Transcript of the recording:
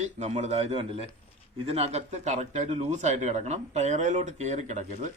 നമ്മളിതാ ഇത് കണ്ടില്ലേ, ഇതിനകത്ത് കറക്റ്റായിട്ട് ലൂസായിട്ട് കിടക്കണം, ടയറയിലോട്ട് കയറി കിടക്കരുത്.